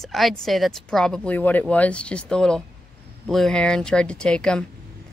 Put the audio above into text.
I'd say that's probably what it was, just the little blue heron tried to take them.